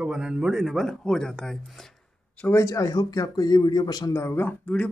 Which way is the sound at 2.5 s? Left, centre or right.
Left.